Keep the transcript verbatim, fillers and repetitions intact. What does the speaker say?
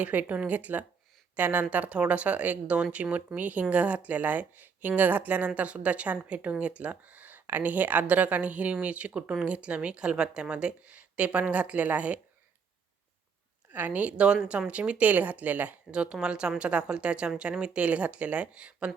फेटून घेतलं. त्यानंतर थोडंसं एक दोन चिमूट मी हिंग घातलेला आहे. हिंग घातल्यानंतरसुद्धा छान फेटून घेतलं. आणि हे अद्रक आणि हिरवी मिरची कुटून घेतलं मी खलबत्त्यामध्ये, ते पण घातलेलं आहे. आणि दोन चमचे मी तेल घातलेलं आहे. जो तुम्हाला चमचा दाखवला त्या चमच्याने मी तेल घातलेलं आहे. पण.